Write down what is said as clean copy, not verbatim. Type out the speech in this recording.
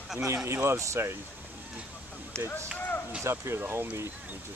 And he loves to say, he's up here the whole meet, and he just